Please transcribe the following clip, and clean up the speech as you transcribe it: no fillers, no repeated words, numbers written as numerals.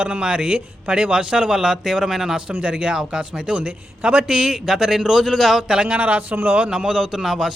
మారి పడే వర్షాల వల్ల తీవ్రమైన నష్టం జరిగే అవకాశం అయితే ఉంది. కాబట్టి గత 2 రోజులుగా తెలంగాణ రాష్ట్రంలో నమోదవుతున్న